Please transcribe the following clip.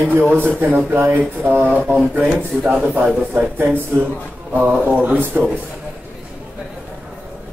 You also can apply it on blends with other fibers like Tencel or viscose.